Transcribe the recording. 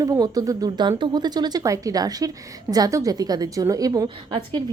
এবং অত্যন্ত দুর্দান্ত হতে চলেছে কয়েকটি রাশির জাতক জাতিকাদের জন্য। এবং আজকের